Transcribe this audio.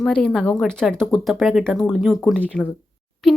ഈ നഖം കടിച്ച് അടുത്ത കുത്തപ്പഴ കിട്ടാന്ന് ഒളിഞ്ഞു നോക്കിക്കൊണ്ടിരിക്കുന്നത്. പിന്നെ.